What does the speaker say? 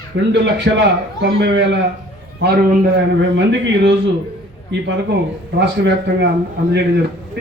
2,90,680 మందికి ఈరోజు ఈ పథకం రాష్ట్ర వ్యాప్తంగా అందజేయడం జరుగుతుంది.